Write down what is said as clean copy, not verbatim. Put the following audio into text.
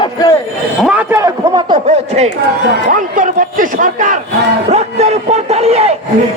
মাঝে ঘুমাতে হয়েছে। অন্তর্বর্তী সরকার রক্তের উপর দাঁড়িয়ে।